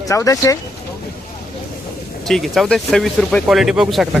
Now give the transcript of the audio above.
1400. ठीक आहे, 1426 रुपये. क्वालिटी बघू शकता.